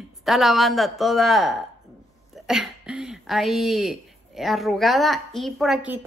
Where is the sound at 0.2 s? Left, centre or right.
Centre.